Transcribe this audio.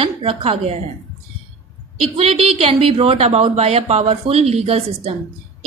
रखा गया है। Equality can be brought about by a powerful legal system.